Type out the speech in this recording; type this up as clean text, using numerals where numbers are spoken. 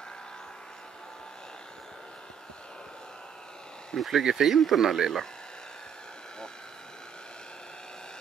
Den flyger fint den där lilla.